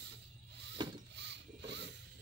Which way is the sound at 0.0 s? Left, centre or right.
Right.